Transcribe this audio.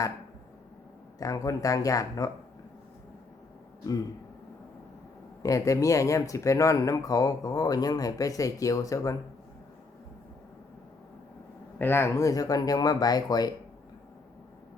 ด ต่างคนต่างย้านเนาะ แม้แต่เมียยามสิไปนอนนำเขา เขาก็ยังให้ไปใส่เจลซะก่อน ไปล้างมือซะก่อนจั่งมาบายข้อย